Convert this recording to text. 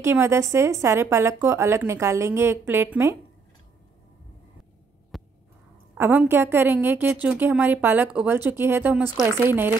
की मदद से सारे पालक को अलग निकाल लेंगे एक प्लेट में। अब हम क्या करेंगे कि चूंकि हमारी पालक उबल चुकी है तो हम उसको ऐसे ही नहीं।